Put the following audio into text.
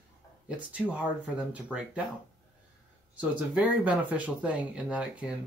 It's too hard for them to break down. So it's a very beneficial thing in that it can